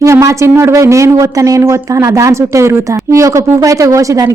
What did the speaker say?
ఇక మా చిన్నోడు పోయి నేను కొత్తా నేను కొత్తా నా దాని చుట్టే తిరుగుతాను. ఈ యొక్క పువ్వు అయితే కోసి దానికి.